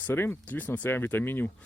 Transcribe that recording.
Сирим, звісно, це вітамінів.